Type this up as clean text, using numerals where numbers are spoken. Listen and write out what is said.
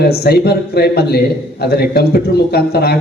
Cyber crime ಅಲ್ಲಿ, ಆದರೆ computer ಮುಖಾಂತರ.